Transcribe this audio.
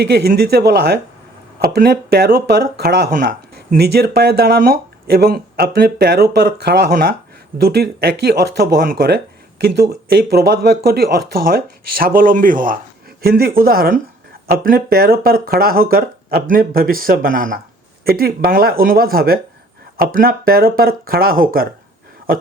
এটিকে হিন্দিতে বলা হয় अपने पैरों पर खड़ा होना। নিজের পায়ে দাঁড়ানো এবং अपने पैरों पर खड़ा होना দুটির একই অর্থ বহন করে, কিন্তু এই প্রবাদ বাক্যটি অর্থ হয় স্বাবলম্বী হওয়া। হিন্দি উদাহরণ, अपने पैरों पर खड़ा होकर अपने भविष्य बनाना। এটি বাংলা অনুবাদ হবে अपना पैरों पर खड़ा होकर।